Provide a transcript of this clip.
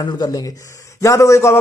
Handle कर लेंगे। यहाँ पे वही।